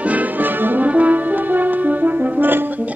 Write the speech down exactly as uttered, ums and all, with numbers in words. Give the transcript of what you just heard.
(no speech)